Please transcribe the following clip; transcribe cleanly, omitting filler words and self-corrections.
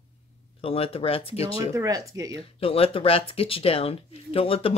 Don't let the rats get you. Don't let the rats get you. Don't let the rats get you down. Don't let the